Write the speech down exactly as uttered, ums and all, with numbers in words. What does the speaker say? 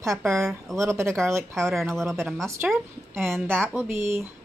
Pepper, a little bit of garlic powder, and a little bit of mustard. And that will be